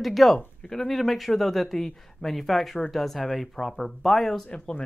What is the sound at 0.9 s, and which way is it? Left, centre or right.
Speech, centre.